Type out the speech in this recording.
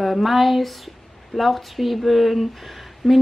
Mais, Lauchzwiebeln,